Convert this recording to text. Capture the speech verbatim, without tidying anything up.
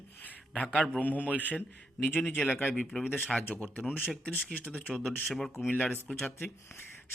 ঢাকার ব্রহ্মময়ী সেন নিজ নিজ এলাকায় বিপ্লবীদের সাহায্য করতেন। উনিশশো একত্রিশ খ্রিস্টাব্দে চোদ্দ ডিসেম্বর কুমিল্লার স্কুল ছাত্রী।